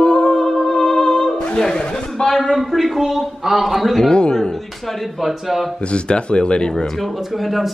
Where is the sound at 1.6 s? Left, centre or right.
Left.